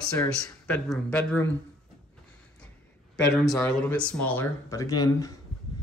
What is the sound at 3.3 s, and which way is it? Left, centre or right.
Speech, centre.